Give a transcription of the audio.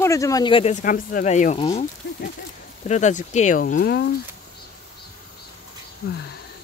주머니가 돼서 감싸봐요. 들어다 줄게요. 와.